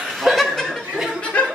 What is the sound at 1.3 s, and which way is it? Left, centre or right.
Chuckle, left.